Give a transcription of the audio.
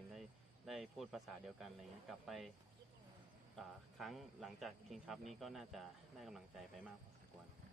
ได้พูดภาษาเดียวกันอะไรเงี้ยกลับไป ครั้งหลังจากคิงคัพนี้ก็น่าจะได้กำลังใจไปมากพอสมควร